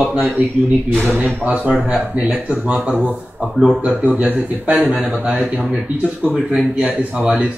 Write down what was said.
अपना एक unique user name password है, अपने लेक्चर्स वहाँ पर वो अपलोड करते हो। जैसे कि पहले मैंने बताया कि हमने टीचर्स को भी ट्रेन किया इस हवाले।